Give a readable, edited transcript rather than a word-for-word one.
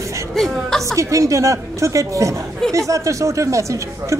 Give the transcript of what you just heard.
Skipping dinner to get thinner. Is that the sort of message to